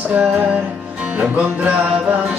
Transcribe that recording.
No encontraban.